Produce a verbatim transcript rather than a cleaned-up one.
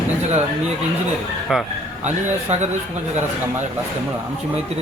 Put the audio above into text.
त्यांच्या घरा मी एक इंजिनियर आहे हां. आणि या सागर देशमुखांच्या घराचं काम माझ्याकडे असल्यामुळं आमची मैत्री.